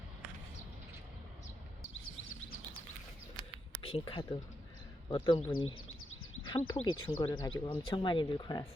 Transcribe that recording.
빙카도 어떤 분이 한 포기 준 거를 가지고 엄청 많이 늙어놨어.